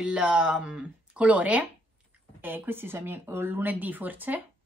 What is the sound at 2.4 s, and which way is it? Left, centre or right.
A woman's voice, right.